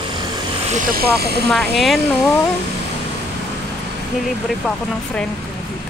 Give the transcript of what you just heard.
Dito po ako kumain nung nilibre po ako ng friend ko dito.